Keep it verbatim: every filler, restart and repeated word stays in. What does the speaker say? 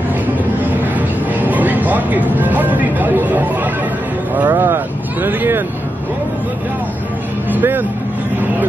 All right, spin it again. Spin.